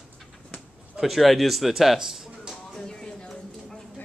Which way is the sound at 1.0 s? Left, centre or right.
Centre.